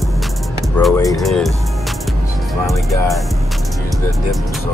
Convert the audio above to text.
Bro ate his. Finally got used that dipping sauce.